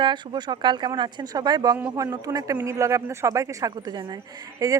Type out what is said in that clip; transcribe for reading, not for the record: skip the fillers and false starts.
শুভ সকাল, কেমন আছেন সবাই? বংমহুয়ার নতুন একটা মিনি ব্লগে আপনাদের সবাইকে স্বাগত জানাই। এই যে।